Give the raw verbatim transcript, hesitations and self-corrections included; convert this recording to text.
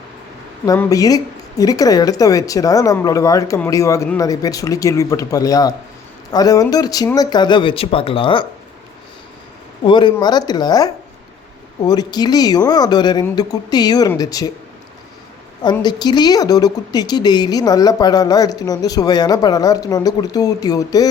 நம்ம இருக் இருக்கிற இடத்த வச்சு தான் நம்மளோட வாழ்க்கை முடிவாகுதுன்னு நிறைய பேர் சொல்லி கேள்விப்பட்டிருப்போம் இல்லையா? அதை வந்து ஒரு சின்ன கதை வச்சு பார்க்கலாம். ஒரு மரத்தில் ஒரு கிளியும் அதோட ரெண்டு குட்டியும் இருந்துச்சு. அந்த கிளி அதோட குட்டிக்கு டெய்லி நல்ல பழம்லாம் எடுத்துன்னு வந்து, சுவையான பழம்லாம் எடுத்துன்னு வந்து கொடுத்து ஊட்டி ஊட்டி.